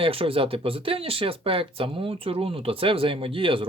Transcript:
Якщо взяти позитивніший аспект, саму цю руну, то це взаємодія з